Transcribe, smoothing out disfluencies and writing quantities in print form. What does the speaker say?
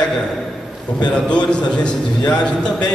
Operadores, agência de viagem, também.